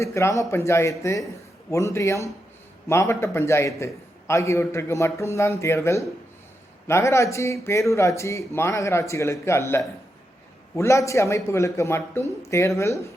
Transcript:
கிராம பஞ்சாயத்து, ஒன்றியம், மாவட்ட பஞ்சாயத்து ஆகியவற்றுக்கு மட்டும்தான் தேர்தல். நகராட்சி, பேரூராட்சி, மாநகராட்சிகளுக்கு அல்ல. உள்ளாட்சி அமைப்புகளுக்கு மட்டும் தேர்தல்.